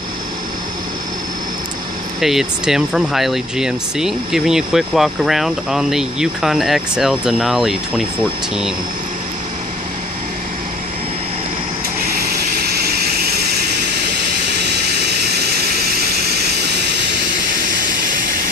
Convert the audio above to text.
Hey, it's Tim from Hiley GMC, giving you a quick walk around on the Yukon XL Denali 2014.